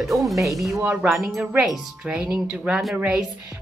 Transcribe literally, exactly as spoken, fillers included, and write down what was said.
Or maybe you are running a race, training to run a race.